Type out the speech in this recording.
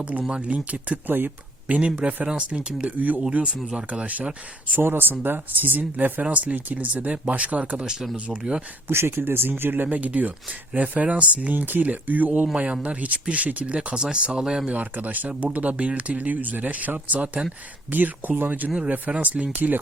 Bulunan linke tıklayıp benim referans linkimde üye oluyorsunuz arkadaşlar. Sonrasında sizin referans linkinizde de başka arkadaşlarınız oluyor. Bu şekilde zincirleme gidiyor. Referans linkiyle üye olmayanlar hiçbir şekilde kazanç sağlayamıyor arkadaşlar. Burada da belirtildiği üzere şart zaten bir kullanıcının referans linkiyle.